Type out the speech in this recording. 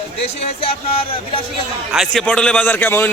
দেশি হয়েছে আপনার 82 কেজি। আজকে পটলের বাজার কেমন?